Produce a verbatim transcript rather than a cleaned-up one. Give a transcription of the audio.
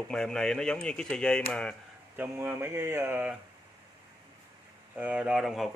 Mềm này nó giống như cái sợi dây mà trong mấy cái uh, đo đồng hồ.